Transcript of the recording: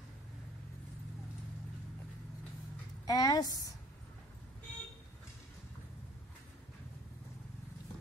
S.